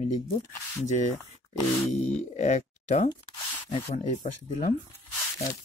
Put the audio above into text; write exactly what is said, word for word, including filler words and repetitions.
লিখব যে এই একটা, এখন এই পাশে দিলাম।